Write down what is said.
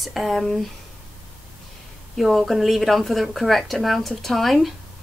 You're going to leave it on for the correct amount of time.